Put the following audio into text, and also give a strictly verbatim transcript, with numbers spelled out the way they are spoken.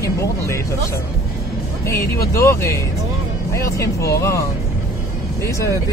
Geen borden lezen of zo. Nee, die wat doorreed. Hij had geen voorrang. Deze,